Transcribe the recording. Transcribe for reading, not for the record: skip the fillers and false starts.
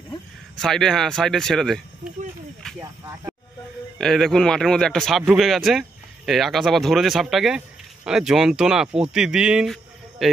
সাইডে, হ্যাঁ সাইডে ছেড়ে দে। এই দেখুন মাঠের মধ্যে একটা সাপ ঢুকে গেছে। এই আকাশ আবার ধরেছে সাপটাকে। মানে যন্ত্রণা প্রতিদিন। এই।